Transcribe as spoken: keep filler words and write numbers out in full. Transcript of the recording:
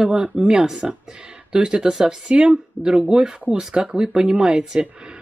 Мяса. То есть это совсем другой вкус, как вы понимаете.